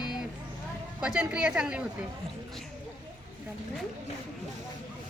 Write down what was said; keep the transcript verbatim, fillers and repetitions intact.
पचनक्रिया चांगली होते.